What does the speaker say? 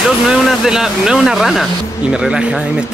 No es una rana. Y me relaja y me